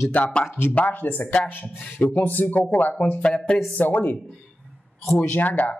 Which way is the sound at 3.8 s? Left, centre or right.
Left.